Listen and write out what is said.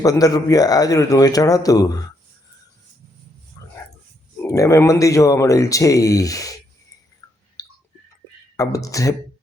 15 રૂપિયા આજ રોજનું વેચાણ હતું. એમાં મંદી જોવા મળેલ છે. આ બધા.